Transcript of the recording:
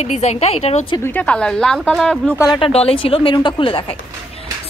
ডিজাইনটা, এটার হচ্ছে দুইটা কালার, লাল কালার ব্লু কালারটা ডলে ছিল, মেরুনটা খুলে দেখাই।